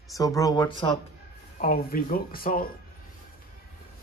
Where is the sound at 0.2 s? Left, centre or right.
Centre.